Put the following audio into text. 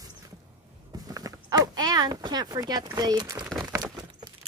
Oh, and can't forget the